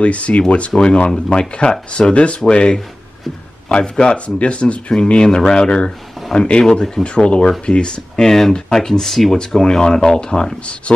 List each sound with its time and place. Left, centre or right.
0.0 s speech: left
1.4 s speech: centre
2.0 s speech: left
5.2 s speech: centre
6.6 s speech: centre
7.0 s speech: left
8.3 s speech: centre